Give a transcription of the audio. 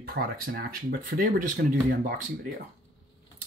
Products in action. But for today, we're just going to do the unboxing video.